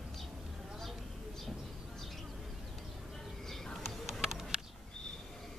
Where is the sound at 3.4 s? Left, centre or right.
Centre.